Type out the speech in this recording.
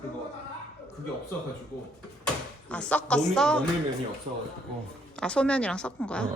그게 없어가지고. 아, 섞었어? 모밀면이 없어가지고. 아, 소면이랑 섞은 거야?